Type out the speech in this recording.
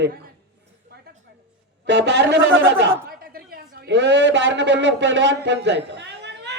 त्या बाहेरनं बोलू नका. ए, बाहेरनं बोललो पैलवान पंचायत.